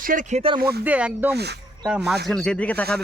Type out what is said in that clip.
ক্ষেতের মধ্যে একদম তার মাঝখানে যেদিকে তাকাবে।